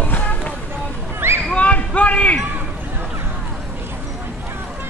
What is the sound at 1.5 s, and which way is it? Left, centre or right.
Basketball bounce, left.